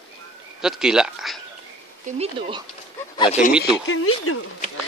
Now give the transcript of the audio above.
Rất kỳ lạ. Cái mít đủ. Là cây mít đủ. Cái mít đủ.